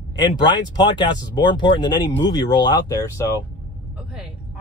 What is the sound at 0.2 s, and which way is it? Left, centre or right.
Speech, centre.